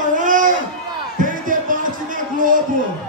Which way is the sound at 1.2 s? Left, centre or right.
Right.